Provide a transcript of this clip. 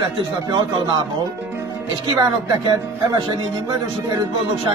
Születésnapja alkalmából, és kívánok neked, Emese néni, nagyon sikerült boldogság.